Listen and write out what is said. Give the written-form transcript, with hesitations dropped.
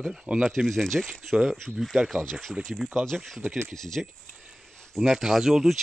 Bakın onlar temizlenecek. Sonra şu büyükler kalacak. Şuradaki büyük kalacak. Şuradaki de kesilecek. Bunlar taze olduğu için.